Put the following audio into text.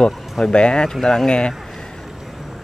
Hồi bé chúng ta đã nghe.